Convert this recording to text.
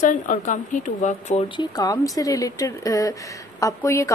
Or company to work for. जी काम से related आपको ये।